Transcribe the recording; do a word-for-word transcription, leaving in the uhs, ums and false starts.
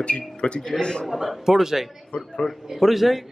Protégé? Protégé. Pro- pro- Protégé?